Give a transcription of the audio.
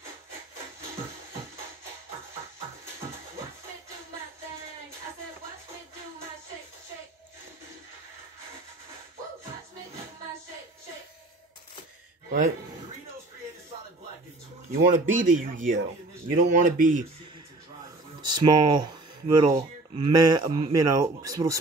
Watch me do my thing. I said, watch me do my shake, shake. Woo! Watch me do my shake, shake. But you want to be the Yu-Gi-Oh! You don't want to be small little man, you know, little.